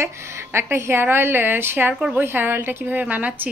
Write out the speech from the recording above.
একটা hair oil share করবো, hair অয়েলটা কীভাবে বানাচ্ছি।